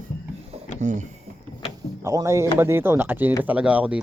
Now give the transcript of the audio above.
Ako naiiba dito, nakatsinilas talaga ako dito.